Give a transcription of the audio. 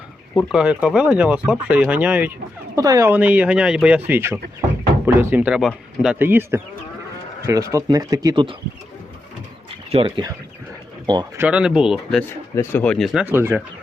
Курка, яка вилиняла, слабша, і ганяють. Ну та вони її ганяють, бо я свічу. Плюс їм треба дати їсти. Через то в них такі тут тьорки. О, вчора не було, десь сьогодні знесли вже.